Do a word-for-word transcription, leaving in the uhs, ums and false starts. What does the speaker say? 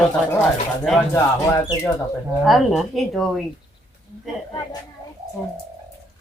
આ નહીં ધોવી.